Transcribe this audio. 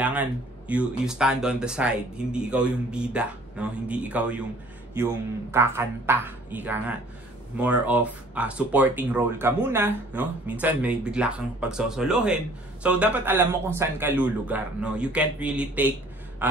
Kailangan you stand on the side, hindi ikaw yung bida, no? Hindi ikaw yung kakanta, ika nga. More of supporting role ka muna, no? Minsan may bigla kang pagsosolohin. So dapat alam mo kung saan ka lulugar, no? You can't really take